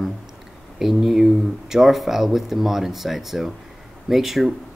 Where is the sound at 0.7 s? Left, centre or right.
Centre.